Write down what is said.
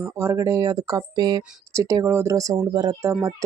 ಹೊರಗಡೆ ಅದು ಕಪ್ಪೆ ಚಿಟ್ಟೆಗಳು ಹೋದ್ರ ಸೌಂಡ್ ಬರುತ್ತೆ. ಮತ್ತೆ.